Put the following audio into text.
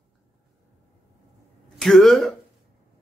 Que.